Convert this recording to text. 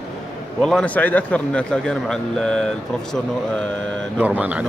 والله أنا سعيد أكثر ان تلاقينا مع البروفيسور نورمان علي.